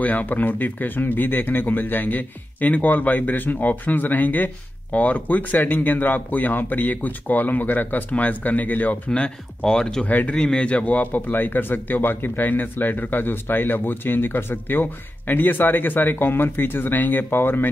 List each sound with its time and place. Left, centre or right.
0.0 s speech: left
9.6 s speech: centre
10.0 s speech: left
10.3 s speech: centre; by 17.6 s left